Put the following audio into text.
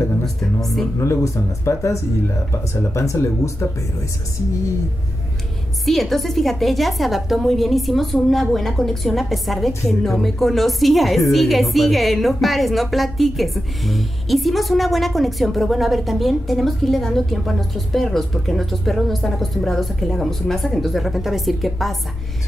Ganaste, no, no le gustan las patas y o sea, la panza le gusta, pero es así. Sí, entonces fíjate, ella se adaptó muy bien, hicimos una buena conexión a pesar de que no me conocía. Sigue, sigue, no pares, no platiques. Hicimos una buena conexión, pero bueno, a ver, también tenemos que irle dando tiempo a nuestros perros, porque nuestros perros no están acostumbrados a que le hagamos un masaje, entonces de repente a decir qué pasa.